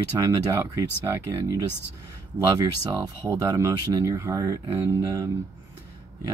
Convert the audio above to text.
Time the doubt creeps back in, you just love yourself, hold that emotion in your heart, and yeah.